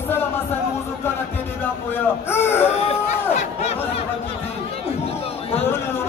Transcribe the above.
Sala masano ozokana te bebe akoya. Olobaki te.